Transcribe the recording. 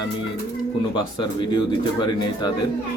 আমি কোনো বাচ্চার ভিডিও দিতে পারি নাই তাদের।